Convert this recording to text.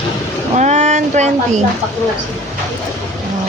120.